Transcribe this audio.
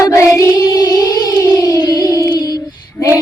Sabari.